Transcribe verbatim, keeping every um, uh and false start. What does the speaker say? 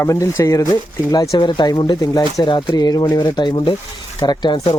കമൻറ്റിൽ ചെയ്യരുത്. തിങ്കളാഴ്ച വരെ ടൈമുണ്ട്. തിങ്കളാഴ്ച രാത്രി ഏഴ് മണി വരെ ടൈമുണ്ട്. Correct answer.